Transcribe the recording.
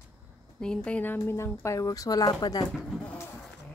Nahintay namin ng fireworks. Wala pa, Dad.